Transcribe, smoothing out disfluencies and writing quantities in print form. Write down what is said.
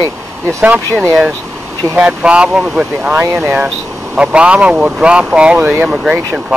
The assumption is she had problems with the INS. Obama will drop all of the immigration problems.